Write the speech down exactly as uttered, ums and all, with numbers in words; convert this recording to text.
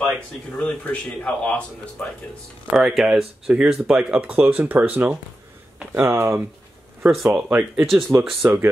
Bike so you can really appreciate how awesome this bike is. All right guys, so here's the bike up close and personal. Um, first of all, like, it just looks so good.